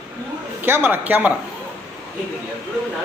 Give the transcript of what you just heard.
Camera camera.